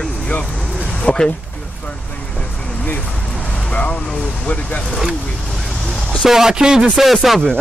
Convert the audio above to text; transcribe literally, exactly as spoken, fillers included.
Okay. Certain things that's in the midst, but I don't know what it got to do with. So Hakeem just said something.